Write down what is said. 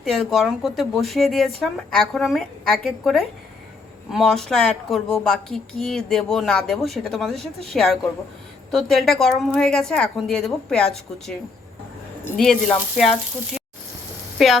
তেল গরম করতে বসিয়ে দিয়েছিলাম। এখন আমি এক এক করে মশলা অ্যাড করব বা কি কি দেব না দেব সেটা তোমাদের সাথে শেয়ার করব। তো তেলটা গরম হয়ে গেছে, এখন দিয়ে দেবো পেঁয়াজ কুচি। দিয়ে দিলাম পেঁয়াজ কুচি। পেঁয়াজ।